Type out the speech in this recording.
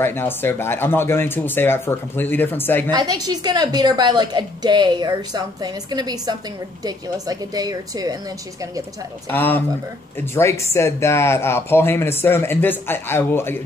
Right now so bad. I'm not going to. We'll save that for a completely different segment. I think she's going to beat her by like a day or something. It's going to be something ridiculous, like a day or two, and then she's going to get the title taken off of her. Drake said that Paul Heyman is so, and this, I will,